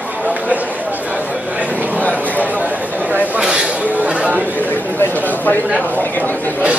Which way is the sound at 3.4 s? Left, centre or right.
Centre.